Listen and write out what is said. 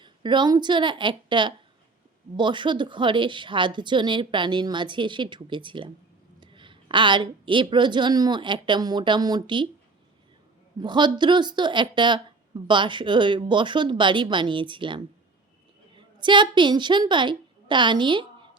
রংচড়া একটা বসত ঘরে সাতজনের প্রাণীর মাঝে এসে ঢুকেছিলাম। আর এ প্রজন্ম একটা মোটামুটি ভদ্রস্থ একটা বসত বাড়ি বানিয়েছিলাম। যা পেনশন পাই তা নিয়ে।